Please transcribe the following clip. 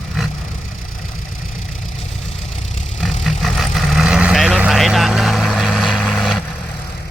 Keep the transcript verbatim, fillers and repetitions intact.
ต้องใช้รถไถดันนะ